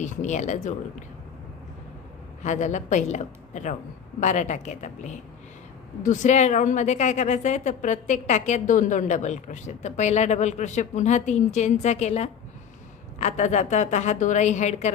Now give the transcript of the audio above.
याला जोडून घेऊ. हा झाला पहिला राऊंड, 12 टाके आहेत आपले हे. दुसऱ्या राऊंडमध्ये काय करायचं आहे, तर प्रत्येक टाक्यात दोन दोन डबल क्रोशे. तर पहिला डबल क्रोशे पुन्हा 3 चेनचा केला. आता जाता आता हा दोराही हाईड करा.